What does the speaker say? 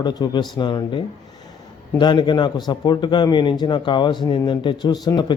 కూడా చూపిస్తున్నానండి. దానికి నాకు సపోర్ట్గా మీ నుంచి నాకు కావాల్సింది ఏంటంటే, చూస్తున్న ప్రతి